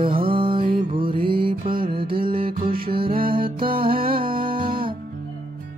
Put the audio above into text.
तन्हाई बुरी पर दिल खुश रहता है।